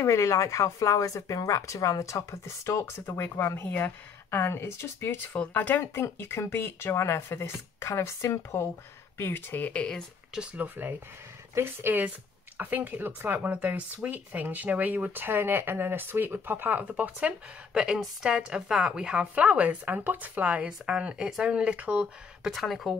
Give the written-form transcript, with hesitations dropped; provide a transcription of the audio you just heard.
I really like how flowers have been wrapped around the top of the stalks of the wigwam here, and it's just beautiful. I don't think you can beat Johanna for this kind of simple beauty. It is just lovely. This is, I think it looks like one of those sweet things, you know, where you would turn it and then a sweet would pop out of the bottom. But instead of that, we have flowers and butterflies and its own little botanical